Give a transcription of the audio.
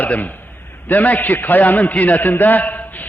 Demek ki kayanın tinetinde.